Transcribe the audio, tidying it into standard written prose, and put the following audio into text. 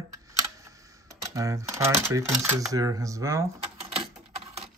And high frequencies there as well.